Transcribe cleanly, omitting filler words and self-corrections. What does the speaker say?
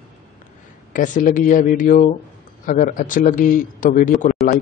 कैसी लगी यह वीडियो? अगर अच्छी लगी तो वीडियो को लाइक।